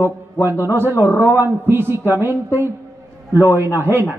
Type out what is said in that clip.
Cuando no se lo roban físicamente, lo enajenan.